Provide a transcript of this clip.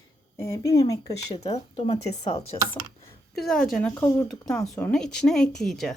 Bir yemek kaşığı da domates salçası. Güzelce kavurduktan sonra içine ekleyeceğiz.